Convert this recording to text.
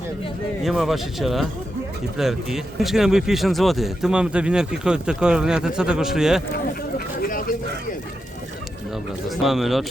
Nie ma właściciela. I plerki. Samiczki były 50 zł. Tu mamy te winerki, te korniate, co to kosztuje? Dobra, mamy.